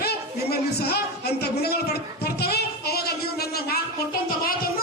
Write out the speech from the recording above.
ನಿಮ್ಮಲ್ಲಿ ಸಹ ಅಂತ ಗುಣಗಳು ಬರ್ತವೆ. ಅವಾಗ ನೀವು ನನ್ನ ಕೊಟ್ಟಂತ ಮಾತನ್ನು.